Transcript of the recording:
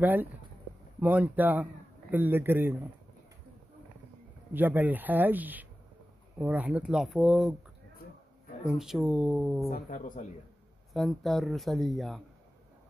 جبل مونتا بلغرينو، جبل الحاج، وراح نطلع فوق ونشوف سانتا روساليا. سانتا روساليا.